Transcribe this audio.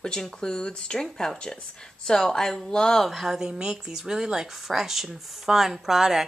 which includes drink pouches. So I love how they make these really like fresh and fun products.